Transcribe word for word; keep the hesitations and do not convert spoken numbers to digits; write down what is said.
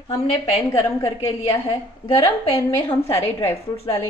हमने पैन गरम करके लिया है। गरम पैन में हम सारे ड्राई फ्रूट्स डालेंगे।